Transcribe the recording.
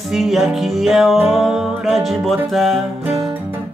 Que é hora de botar.